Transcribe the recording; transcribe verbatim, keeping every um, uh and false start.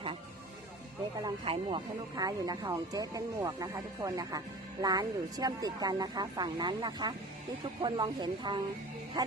ค่ะ เจ๊กำลังขายหมวกให้ลูกค้าอยู่นะคะของเจ๊เป็นหมวกนะคะ ทุกคนนะคะ ร้านอยู่เชื่อมติดกันนะคะ ฝั่งนั้นนะคะ ที่ทุกคนมองเห็นทาง